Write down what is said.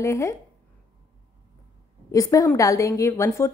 हैं। इसमें हम डाल देंगे 1/4